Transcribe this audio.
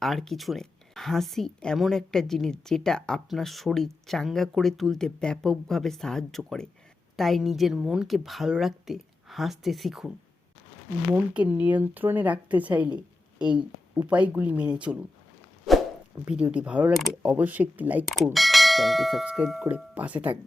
আর কিছু নেই। হাসি এমন একটা জিনিস যেটা আপনার শরীর চাঙ্গা করে তুলতে ব্যাপকভাবে সাহায্য করে। তাই নিজের মনকে ভালো রাখতে হাসতে শিখুন। মনকে নিয়ন্ত্রণে রাখতে চাইলে এই উপায়গুলি মেনে চলুন। ভিডিওটি ভালো লাগলে অবশ্যই একটি লাইক করুন, চ্যানেলটি সাবস্ক্রাইব করে পাশে থাকবেন।